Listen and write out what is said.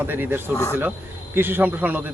আমাদের ঈদের ছুটি ছিল। কৃষি সম্প্রসারণ।